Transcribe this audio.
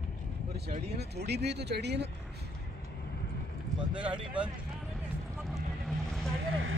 और चढ़ी है ना, थोड़ी भी तो चढ़ी है ना। बंद गाड़ी बंद।